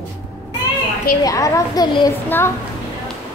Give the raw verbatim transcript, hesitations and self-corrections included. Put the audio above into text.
Okay, we're out of the lift now.